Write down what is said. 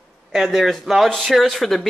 And there's lounge chairs for the